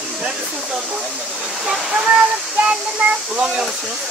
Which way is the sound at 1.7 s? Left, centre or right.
Centre.